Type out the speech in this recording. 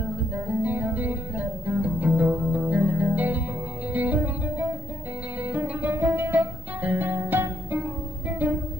(no speech)